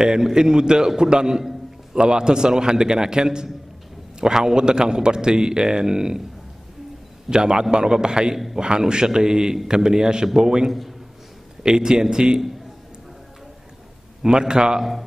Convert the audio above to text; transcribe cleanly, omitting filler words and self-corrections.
In muddo ku dhan 20 sano waxaan deganaa Kent. Waxaan waddankan ku bartay, jaamacad baan uga baxay, waxaan u shaqeeyey kambaniyaasha Boeing, AT&T. Marka.